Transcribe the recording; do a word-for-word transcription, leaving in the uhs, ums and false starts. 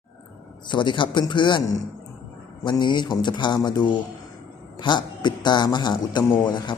สวัสดีครับเพื่อนๆ วันนี้ผมจะพามาดู พระปิดตามหาอุตโมนะครับ